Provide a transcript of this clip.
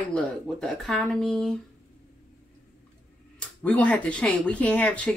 Look, with the economy, we're gonna have to change. We can't have chicken.